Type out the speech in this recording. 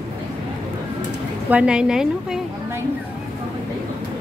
199, okay. 19.